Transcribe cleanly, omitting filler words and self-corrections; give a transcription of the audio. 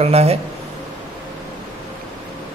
करना है।